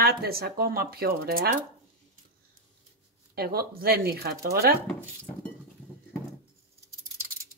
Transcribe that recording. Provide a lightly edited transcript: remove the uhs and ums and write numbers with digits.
Ακόμα πιο ωραία. Εγώ δεν είχα τώρα.